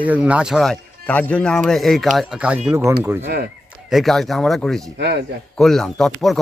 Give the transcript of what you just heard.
না ছড়ায়, তার জন্য আমরা এই কাজগুলো গ্রহণ করেছি। এই কাজটা আমরা করেছি, করলাম তৎপর।